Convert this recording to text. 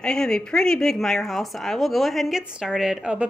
I have a pretty big Meijer haul, so I will go ahead and get started. Oh, but